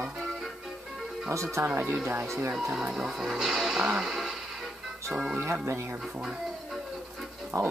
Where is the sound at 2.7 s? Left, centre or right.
Centre.